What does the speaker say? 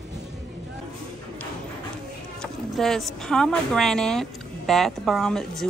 This pomegranate bath bomb.